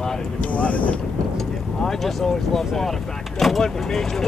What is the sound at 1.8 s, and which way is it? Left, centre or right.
Speech, centre.